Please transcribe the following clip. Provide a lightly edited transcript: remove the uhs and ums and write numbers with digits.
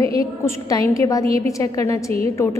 एक कुछ टाइम के बाद ये भी चेक करना चाहिए टोटल।